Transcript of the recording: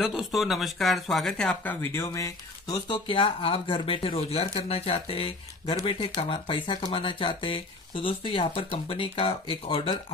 Hello दोस्तों, नमस्कार, स्वागत है आपका वीडियो में। दोस्तों, क्या आप घर बैठे रोजगार करना चाहते हैं, घर बैठे पैसा कमाना चाहते हैं? तो दोस्तों यहाँ पर कंपनी का एक ऑर्डर।